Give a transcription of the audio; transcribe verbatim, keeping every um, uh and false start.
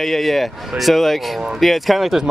Yeah, yeah. So, so like, yeah, it's kind of like those.